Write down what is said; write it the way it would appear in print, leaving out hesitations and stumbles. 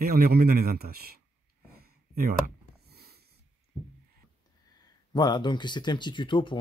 Et on les remet dans les entaches. Et voilà. Voilà, donc c'était un petit tuto pour